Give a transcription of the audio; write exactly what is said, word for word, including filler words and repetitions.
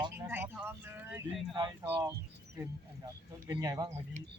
ดินไทยทองเลย ดินไทยทองเป็นอันดับต้นเป็นไงบ้างวันนี้?